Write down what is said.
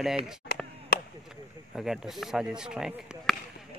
Edge. I get Sajid strike.